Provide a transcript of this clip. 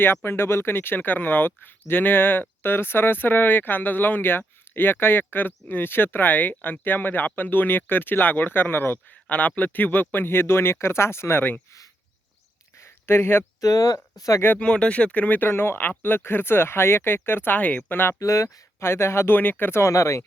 आपण double connection करणार आहोत. जेणे तर सरळ सरळ एक अंदाज लावून घ्या, 1 एकर क्षेत्र आहे आणि त्यामध्ये आपण 2 एकरची लागवड करणार आहोत आणि आपलं ठिबक पण हे 2 एकरचं असणार आहे. तर ह्यात सगळ्यात मोठं शेतकरी मित्रांनो, आपलं खर्च हा 1 एकरचा आहे, पण आपलं फायदा हा 2 एकरचा होणार आहे.